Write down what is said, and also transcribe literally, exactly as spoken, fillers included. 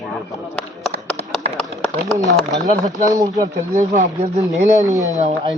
నా బండారు సత్యనారాయణ మూర్తి గారు తెలుగుదేశం అభ్యర్థిని నేనే అని ఆయన.